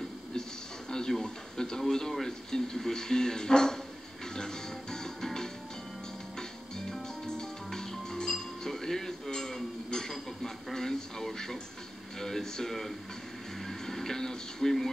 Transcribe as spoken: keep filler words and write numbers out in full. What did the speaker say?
It's as you want. But I was always keen to go ski and yeah. So here is the, the shop of my parents, our shop. Uh, it's a kind of swimwear.